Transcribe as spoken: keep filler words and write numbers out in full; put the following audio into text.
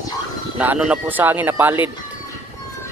Na ano na po sa hangin, napalid.